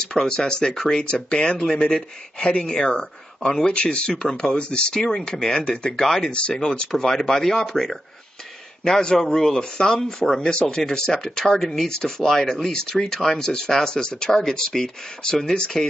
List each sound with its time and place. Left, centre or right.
0.0 s speech: centre
3.6 s speech: left
5.9 s speech: centre